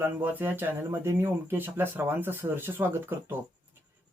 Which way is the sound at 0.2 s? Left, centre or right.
Right.